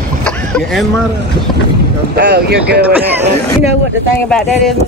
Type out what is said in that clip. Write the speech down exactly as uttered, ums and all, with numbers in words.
Yeah, and my Oh, you're good with it. You know what the thing about that is,